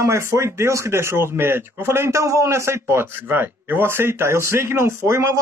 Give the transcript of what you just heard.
Mas foi Deus que deixou os médicos. Eu falei, então vamos nessa hipótese, vai. Eu vou aceitar. Eu sei que não foi, mas vou